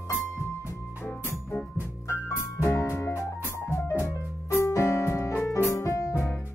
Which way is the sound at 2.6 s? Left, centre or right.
Left.